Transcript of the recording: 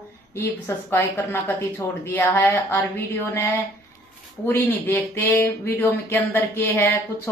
ये सब्सक्राइब करना कति छोड़ दिया है और वीडियो ने पूरी नहीं देखते, वीडियो में के अंदर के है कुछ।